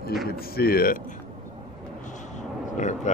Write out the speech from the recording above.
You can see it. Start.